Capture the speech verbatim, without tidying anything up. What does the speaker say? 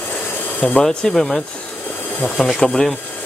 זה בעייתי באמת, אנחנו מקבלים.